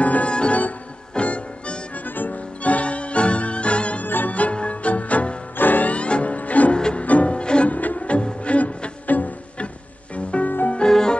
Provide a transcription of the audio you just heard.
(no speech)